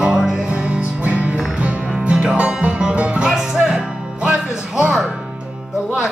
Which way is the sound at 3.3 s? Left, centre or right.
Centre.